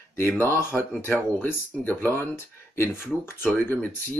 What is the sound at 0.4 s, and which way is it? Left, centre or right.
Speech, left.